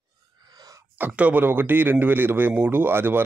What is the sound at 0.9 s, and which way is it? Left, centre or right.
A man's voice, right.